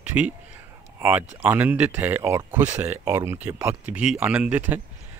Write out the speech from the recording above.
पृथ्वी आज आनंदित है और खुश है और उनके भक्त भी आनंदित हैं।